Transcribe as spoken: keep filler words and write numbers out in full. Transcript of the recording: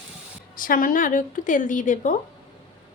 সামান্য আরও একটু তেল দিয়ে দেব।